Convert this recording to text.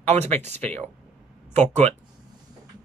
I want to make this video for good.